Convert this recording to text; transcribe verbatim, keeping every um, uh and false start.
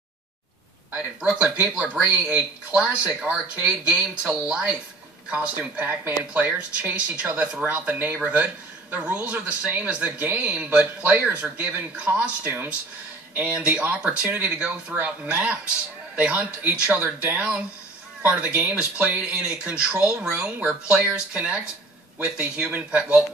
In Brooklyn, people are bringing a classic arcade game to life. Costume Pac-Man players chase each other throughout the neighborhood. The rules are the same as the game, but players are given costumes and the opportunity to go throughout maps. They hunt each other down. Part of the game is played in a control room where players connect with the human pet. Well,